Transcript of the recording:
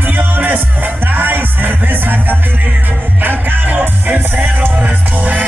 Señores, trae cerveza cantinero, al cabo el cerro responde.